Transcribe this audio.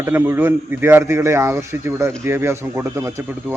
നാട്ടിലെ മുഴുവൻ വിദ്യാർത്ഥികളെ ആകർഷിച്ച് ഇവിടെ വിദ്യാഭ്യാസം കൊടുത്ത് മെച്ചപ്പെടുത്തുവാൻ.